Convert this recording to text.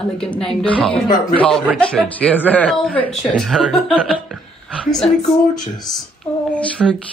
Elegant name, don't you? Carl Richard, yes. Carl Richard. Isn't he gorgeous? Oh. He's very